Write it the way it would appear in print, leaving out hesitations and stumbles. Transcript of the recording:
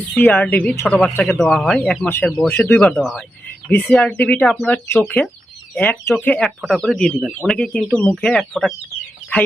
বিসিআরডিবি ছোট বাচ্চাকে দেওয়া হয়, 1 মাসের বয়সে দুইবার দেওয়া হয়। বিসিআরডিবিটা আপনারা চোখে এক চোখে এক ফোঁটা করে দিয়ে দিবেন। অনেকেই কিন্তু মুখে এক ফোঁটা খাইয়ে।